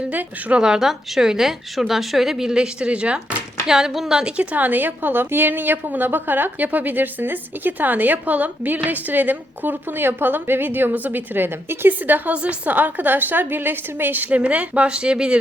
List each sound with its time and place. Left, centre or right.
0.1 s a woman's voice: right
0.6 s a woman's voice: centre
4.4 s a woman's voice: right
12.3 s a woman's voice: right